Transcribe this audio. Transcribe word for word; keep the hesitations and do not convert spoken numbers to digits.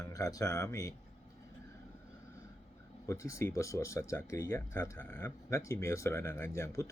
คัจฉามิ บทที่สี่บทสวดสัจจกิริยคาถานัตถิเมสรณังอัญญังพุท